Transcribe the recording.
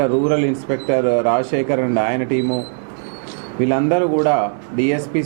Rural inspector Rajasekhar and ఆయన team, వీళ్ళందరూ కూడా డిఎస్పి.